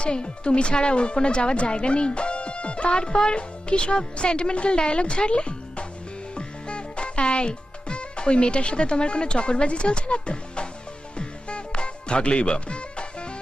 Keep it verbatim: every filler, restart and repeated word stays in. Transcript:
তুমি ছাড়া ওর কোনো যাওয়ার জায়গা নেই। তারপর কি সব সেন্টিমেন্টাল ডায়ালগ ছাড়লে। এই, ওই মেয়েটার সাথে তোমার কোনো চকরবাজি চলছে না তো? থাকলেই বা।